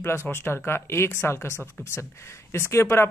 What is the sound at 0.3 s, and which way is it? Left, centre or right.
Speech, left.